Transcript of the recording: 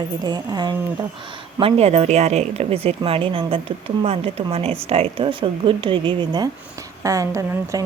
ಆಗಿದೆ. ಆ್ಯಂಡ್ ಮಂಡ್ಯದವ್ರು ಯಾರೇ ಆಗಿದ್ರು ವಿಸಿಟ್ ಮಾಡಿ. ನನಗಂತೂ ತುಂಬ ಅಂದರೆ ತುಂಬಾ ಇಷ್ಟ ಆಯಿತು. So good review ಇದೆ. ಆ್ಯಂಡ್ ನನ್ನ ಫ್ರೆಂಡ್.